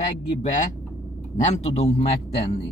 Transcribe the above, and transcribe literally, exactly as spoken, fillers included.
Reggibe nem tudunk megtenni.